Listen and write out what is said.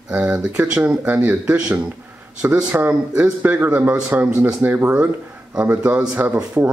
And the kitchen and the addition. So this home is bigger than most homes in this neighborhood. It does have a